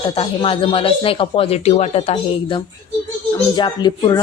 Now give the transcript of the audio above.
आहे माझं मलाच नाही का पॉझिटिव्ह वाटत आहे एकदम. म्हणजे आपली पूर्ण.